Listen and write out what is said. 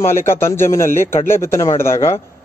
ಮಾಲೀಕ ತನ್ನ ಜಮೀನಲ್ಲಿ ಕಡಲೆ ಬಿತ್ತನೆ ಮಾಡಿದಾಗ.